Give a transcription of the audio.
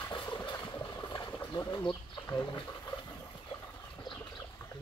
Mút, mút.